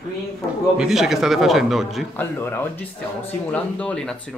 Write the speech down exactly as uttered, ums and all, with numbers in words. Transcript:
Mi dice che state facendo oggi? Allora, oggi stiamo simulando le Nazioni.